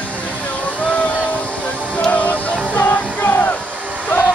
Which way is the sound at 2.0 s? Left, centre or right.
Left.